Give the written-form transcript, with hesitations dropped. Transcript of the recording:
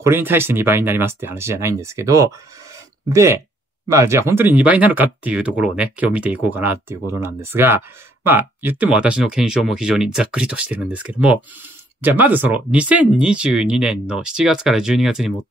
これに対して2倍になりますって話じゃないんですけど、で、まあじゃあ本当に2倍になるかっていうところをね、今日見ていこうかなっていうことなんですが、まあ言っても私の検証も非常にざっくりとしてるんですけども、じゃあまずその2022年の7月から12月に